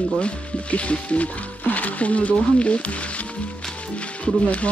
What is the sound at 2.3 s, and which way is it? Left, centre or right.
Speech, left.